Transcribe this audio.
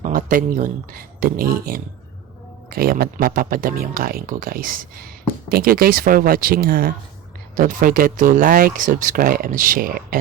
Mga 10 yun, 10 a.m. Kaya mapapadami yung kain ko, guys. Thank you guys for watching, ha. Don't forget to like, subscribe, and share.